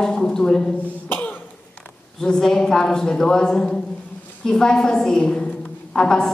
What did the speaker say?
De Cultura, José Carlos Vedosa, que vai fazer a passagem.